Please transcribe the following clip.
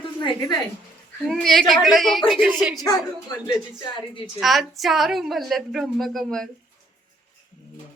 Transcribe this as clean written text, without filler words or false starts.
नाही की नाही? एक इकडे, एक इकडे, एक इकडे. चार उमलले ती चारी दिशे. आज चार उमललेत ब्रह्मकमल.